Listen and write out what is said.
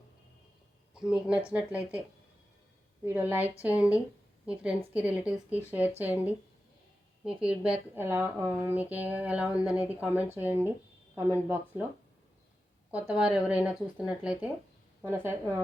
మీకు నచ్చినట్లయితే video like చేయండి, మీ ఫ్రెండ్స్కి రిలేటివ్స్కి షేర్ చేయండి. మీ ఫీడ్బ్యాక్ మీకు ఎలా ఉందనేది కామెంట్ చేయండి కామెంట్ బాక్స్లో. కొత్త వారు ఎవరైనా చూస్తున్నట్లయితే మన